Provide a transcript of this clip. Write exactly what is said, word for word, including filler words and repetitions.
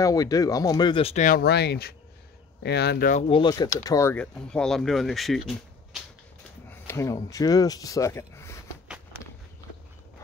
How we do. I'm gonna move this down range and uh, we'll look at the target while I'm doing this shooting. Hang on just a second.